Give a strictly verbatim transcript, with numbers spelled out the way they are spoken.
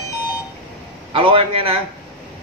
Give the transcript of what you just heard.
Alo em nghe nè.